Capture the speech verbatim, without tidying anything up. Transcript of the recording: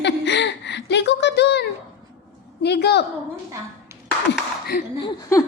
Ligo ka dun. Ligo. Pumunta. Ito na.